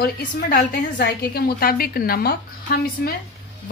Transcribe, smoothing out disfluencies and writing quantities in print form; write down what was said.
और इसमें डालते हैं जायके के मुताबिक नमक। हम इसमें